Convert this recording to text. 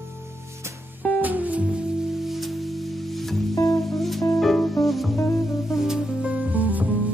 (no speech)